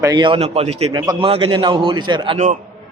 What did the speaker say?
Pahingi ako ng conscious statement. Pag mga ganyan nahuhuli, sir, ano